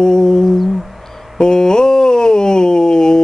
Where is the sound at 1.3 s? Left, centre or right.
Centre.